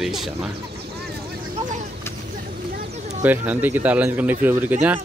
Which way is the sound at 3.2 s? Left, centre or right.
Centre.